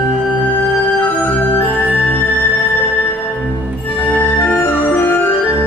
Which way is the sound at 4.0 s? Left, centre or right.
Left.